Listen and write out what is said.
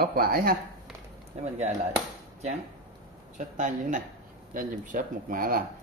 Lót vải ha, để mình gài lại trắng xách tay như thế này. Lên dùm shop một mã là.